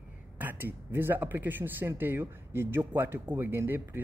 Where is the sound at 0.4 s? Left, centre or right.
Right.